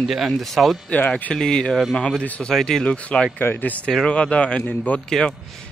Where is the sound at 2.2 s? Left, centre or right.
Left.